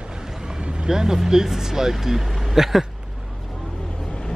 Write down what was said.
It kind of tastes like tea.